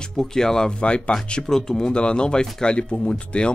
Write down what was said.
Porque ela vai partir para outro mundo, ela não vai ficar ali por muito tempo.